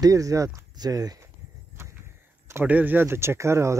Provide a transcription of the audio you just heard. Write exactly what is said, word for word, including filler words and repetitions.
ډیر زیات ځای دی او ډیر زیات د چکر او.